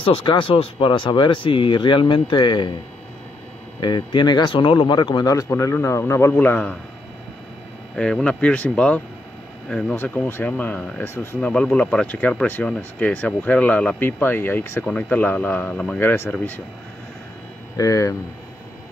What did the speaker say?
Estos casos, para saber si realmente tiene gas o no, lo más recomendable es ponerle una válvula, una piercing valve, no sé cómo se llama, eso es una válvula para chequear presiones, que se agujera la pipa y ahí se conecta la manguera de servicio.